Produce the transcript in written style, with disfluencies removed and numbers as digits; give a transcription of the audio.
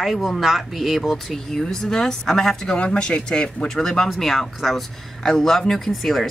I will not be able to use this. I'm gonna have to go in with my Shape Tape, which really bums me out because I love new concealers.